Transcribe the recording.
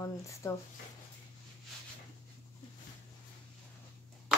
And stuff.